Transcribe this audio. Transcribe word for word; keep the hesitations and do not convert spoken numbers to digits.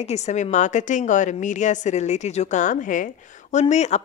कि इस समय मार्केटिंग और मीडिया से रिलेटेड जो काम है उनमें।